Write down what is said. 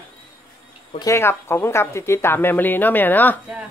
โอเคครับ ขอบคุณครับที่ติดตามแม่มะลิเนาะแม่เนาะ จ้า